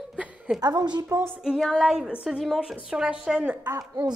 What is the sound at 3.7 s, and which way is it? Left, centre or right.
Speech, right.